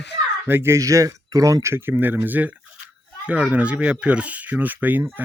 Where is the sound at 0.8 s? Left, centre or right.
Right.